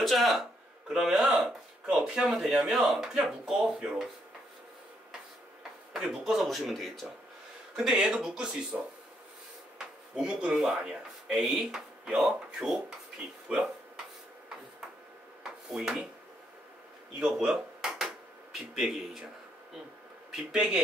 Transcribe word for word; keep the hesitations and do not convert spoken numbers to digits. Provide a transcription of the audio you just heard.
그렇잖아. 그러면 그럼 어떻게 하면 되냐면 그냥 묶어, 요러. 이렇게 묶어서 보시면 되겠죠. 근데 얘도 묶을 수 있어. 못 묶는 거 아니야. A, 여, 교, B. 보여? 보이니? 이거 보여? B 빼기 A잖아. 응. B 빼기.